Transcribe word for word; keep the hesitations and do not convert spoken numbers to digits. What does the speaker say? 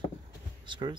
Screws.